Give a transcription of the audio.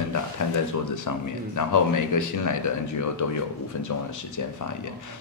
摊在桌子上面，然后每个新来的 NGO 都有5分钟的时间发言。